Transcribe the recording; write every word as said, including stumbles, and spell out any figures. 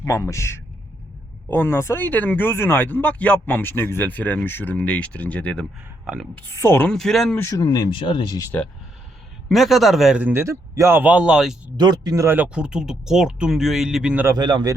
Yapmamış. Ondan sonra iyi dedim, gözün aydın bak yapmamış, ne güzel fren müşürünü değiştirince dedim. Hani sorun fren müşüründeymiş kardeş işte. Ne kadar verdin dedim. Ya vallahi dört bin lirayla kurtulduk, korktum diyor, elli bin lira falan.